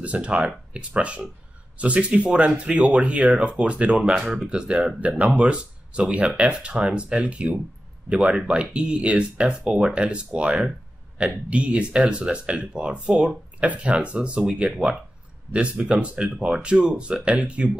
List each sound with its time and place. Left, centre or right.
0.0 s speech: right